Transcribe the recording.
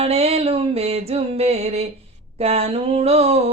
લુંબે ઝુંબે રે કાનુડો.